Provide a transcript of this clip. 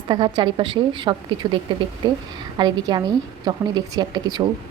রাস্তাঘাট চারিপাশে সব কিছু দেখতে দেখতে, আর এদিকে আমি যখনই দেখছি একটা কিছু।